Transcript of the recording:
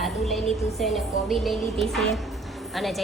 આદુ લઈ લીધું છે અને કોબી લઈ લીધી છે અને.